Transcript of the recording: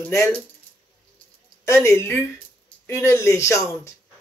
Un élu, une légende.